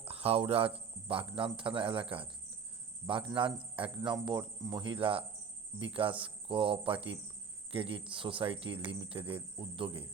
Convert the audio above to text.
হাওড়ার বাগনান থানা এলাকার বাগনান ১ নম্বর মহিলা বিকাশ cooperative credit society লিমিটেডের উদ্যোগে।